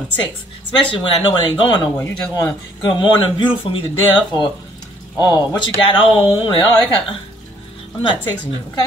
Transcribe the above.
Text, especially when I know it ain't going nowhere. You just want to good morning, beautiful me to death, or what you got on, and all that kind of. I'm not texting you, okay?